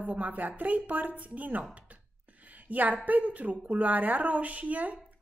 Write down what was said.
Vom avea 3 părți din 8. Iar pentru culoarea roșie